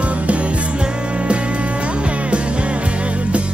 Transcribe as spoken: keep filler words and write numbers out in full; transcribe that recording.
This land.